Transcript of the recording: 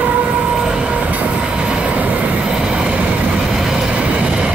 (no speech)